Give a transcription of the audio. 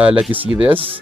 let you see this.